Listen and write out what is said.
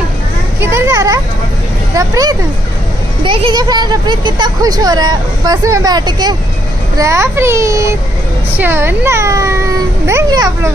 किधर जा रहा है रप्रीत? देख लीजिए फ्रेंड, रप्रीत कितना खुश हो रहा है बस में बैठ के। रप्रीत सोना, देख लिया आप लोग।